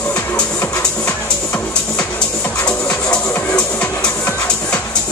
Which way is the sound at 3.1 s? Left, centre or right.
Centre.